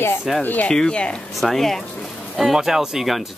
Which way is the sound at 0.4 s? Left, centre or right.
Left.